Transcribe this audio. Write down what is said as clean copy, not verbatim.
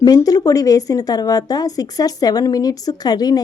మెంతుల పొడి వేసిన తర్వాత 6 or 7 minutes కర్రీని.